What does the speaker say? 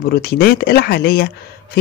البروتينات العالية في.